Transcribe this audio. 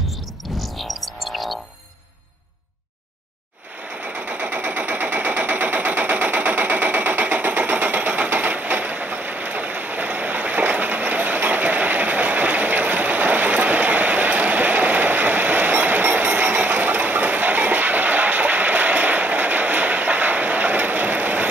(no speech)